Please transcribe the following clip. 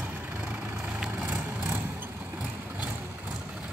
(no speech)